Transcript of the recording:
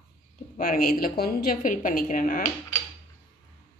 இப்போ பாருங்கள், இதில் கொஞ்சம் ஃபில் பண்ணிக்கிறேன்னா.